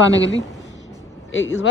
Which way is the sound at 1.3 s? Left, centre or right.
Left.